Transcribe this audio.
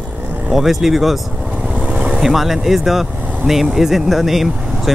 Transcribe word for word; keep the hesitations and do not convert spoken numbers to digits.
Obviously, because Himalayan is the name, is in the name, so.